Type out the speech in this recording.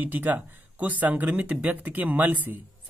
टीका को संक्रमित व्यक्ति के मल से।